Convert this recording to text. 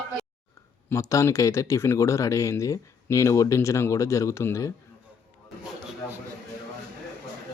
మొత్తానికైతే టిఫిన్ కూడా రెడీ అయింది. నేను వడ్డించడం కూడా జరుగుతుంది.